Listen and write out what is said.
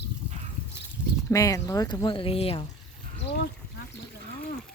แม่นบ่เฮ้ย ขะมือก็เหี่ยว โอ้ย หักหมดแล้วเนาะ